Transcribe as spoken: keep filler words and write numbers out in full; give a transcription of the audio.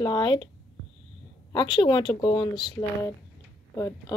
Slide. I actually want to go on the slide, but.